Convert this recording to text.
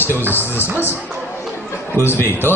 O'zi sizni ismingiz? O'zbek.